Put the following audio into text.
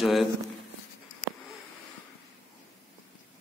जो है।